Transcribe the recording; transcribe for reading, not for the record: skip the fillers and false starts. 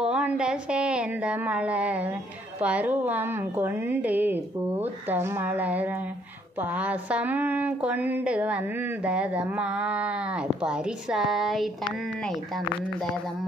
போன்ற சேர்ந்த மலர், பருவம் கொண்டு பூத்த மலர், பாசம் கொண்டு வந்ததம்மா, பரிசாய் தன்னை தந்ததம்மா.